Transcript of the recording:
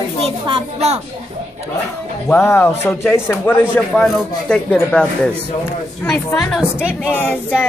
Wow. So, Jason, what is your final statement about this? My final statement is that.